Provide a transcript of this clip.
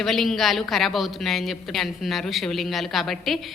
శివలింగాలు ఖరాబ్ అవుతున్నాయని చెప్తూ అంటున్నారు శివలింగాలు. కాబట్టి.